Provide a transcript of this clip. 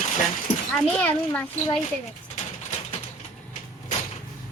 আমি মাসির বাড়িতে গেছি।